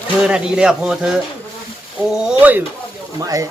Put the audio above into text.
เธอน่ะดีแล้วพอเธอ โอ้ยมาไอ